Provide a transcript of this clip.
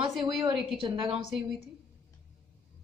से हुई और एक ही चंदा गांव से ही हुई थी।